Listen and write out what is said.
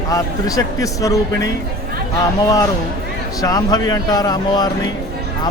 ఆ త్రిశక్తి స్వరూపిణి ఆ అమ్మవారు శాంభవి అంటారు అమ్మవారిని. ఆ.